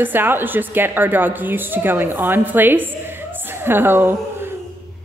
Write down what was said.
This out is just get our dog used to going on place. So.